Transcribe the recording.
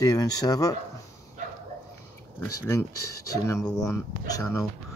Steering servo that's linked to number 1 channel.